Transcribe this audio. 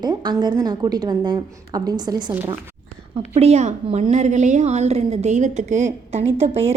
அங்கேருந்து நான் கூட்டிகிட்டு வந்தேன் அப்படின்னு சொல்லி சொல்கிறான். அப்படியா, மன்னர்களையே ஆள்ற இந்த தெய்வத்துக்கு தனித்த பெயர்.